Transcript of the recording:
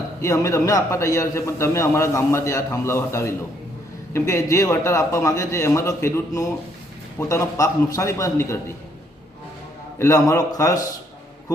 એ અમે તમને આપવા તૈયાર છે, પણ તમે અમારા ગામમાંથી આ થાંભલાઓ હટાવી લો. કેમ કે જે વળતર આપવા માગે છે એમાં તો ખેડૂતનું પોતાનો પાક નુકસાની પણ નથી નીકળતી. એટલે અમારો ખાસ.